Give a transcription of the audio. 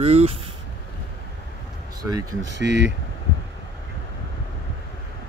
Roof, so you can see.